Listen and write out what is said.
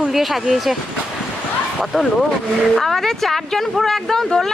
ফুল দিয়ে সাজিয়েছে, কত লোক। আমাদের চারজন পুরো একদম দোলনা।